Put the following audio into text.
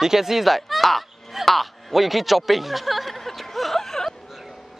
You can see it's like, why you keep chopping?